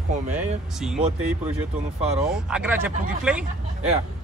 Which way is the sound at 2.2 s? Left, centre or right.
Centre.